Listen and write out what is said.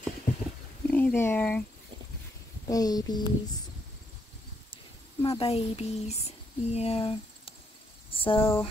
Hey there, babies. My babies. Yeah. So